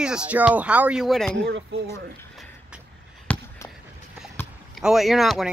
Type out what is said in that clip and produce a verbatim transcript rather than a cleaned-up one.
Jesus, Joe, how are you winning? Four to four. Oh, wait, you're not winning.